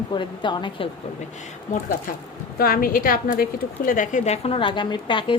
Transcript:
করে দিতে অনেক হেল্প করবে, মোট কথা। তো আমি এটা আপনাদেরকে একটু খুলে দেখানোর আগে আমি প্যাকেজ।